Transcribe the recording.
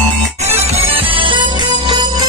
(no speech)